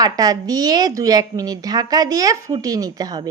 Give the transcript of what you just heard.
আটা দিয়ে 2-1 মিনিট ঢাকা দিয়ে ফুটিয়ে নিতে হবে।